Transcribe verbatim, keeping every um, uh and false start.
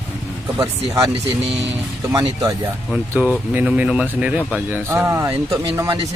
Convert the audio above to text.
Kebersihan di sini, cuman itu aja. Untuk minum-minuman sendiri apa aja? Ah, untuk minuman di sini.